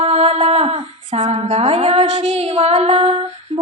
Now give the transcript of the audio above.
सांगा या शिवाला.